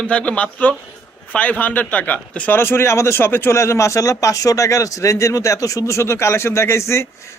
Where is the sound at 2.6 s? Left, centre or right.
Left.